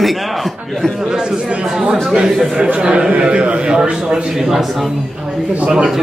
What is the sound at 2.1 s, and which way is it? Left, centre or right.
A man's voice, centre.